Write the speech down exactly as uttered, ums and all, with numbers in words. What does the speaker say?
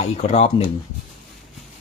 อีกรอบหนึ่ง